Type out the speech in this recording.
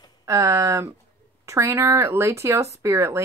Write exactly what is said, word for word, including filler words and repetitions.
Um, Trainer Latios Spirit Link.